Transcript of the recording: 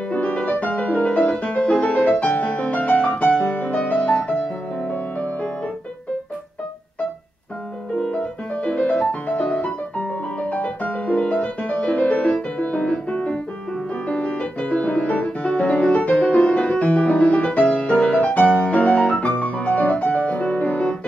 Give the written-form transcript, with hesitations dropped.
(no speech)